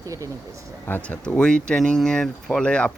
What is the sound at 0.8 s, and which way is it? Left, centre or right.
Speech, left.